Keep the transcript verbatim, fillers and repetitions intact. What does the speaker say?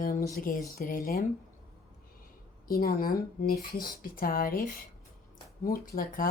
Yağımızı gezdirelim. İnanın nefis bir tarif. Mutlaka.